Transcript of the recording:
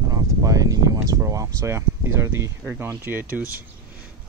I don't have to buy any new ones for a while. So yeah, these are the Ergon GA2s.